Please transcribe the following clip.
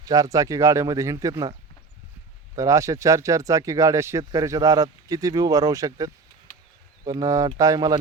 चार चाकी गाड्यामध्ये हिंडतात ना, तर अशा चार चार चाकी गाड्या शेतकऱ्याच्या दारात किती बी उभा राहू शकतात, पण टायमाला.